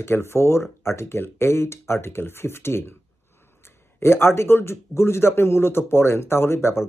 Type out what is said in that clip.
Article 4, article 8, article 15, এই আর্টিকেলগুলো যদি আপনি মূলত পড়েন তাহলে ব্যাপার।